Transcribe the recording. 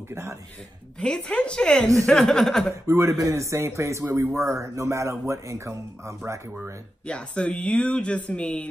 Get out of here. Pay attention. We would have been in the same place where we were, no matter what income bracket we're in. Yeah, so you just mean